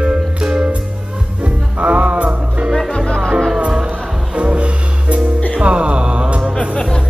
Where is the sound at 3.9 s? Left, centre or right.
Right.